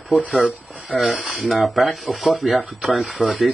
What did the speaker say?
Put her now back. Of course we have to transfer this.